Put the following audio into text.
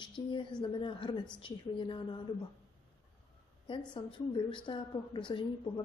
Čínštině znamená hrnec či hliněná nádoba. Ten samcům vyrůstá po dosažení pohlavní.